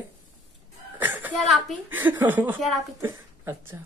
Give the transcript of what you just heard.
यार आप ही, यार आप ही तो। अच्छा।